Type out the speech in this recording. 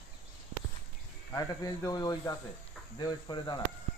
আর একটা পেঁচ দে, ওই গাছে দে, ওই সরে দাঁড়া।